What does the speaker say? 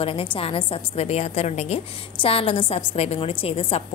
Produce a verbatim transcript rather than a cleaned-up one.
തന്നെ channel subscribe ചെയ്യാത്തവരുണ്ടെങ്കിൽ ചാനലൊന്ന് സബ്സ്ക്രൈബും കൂടി ചെയ്ത് സപ്പോർട്ട്.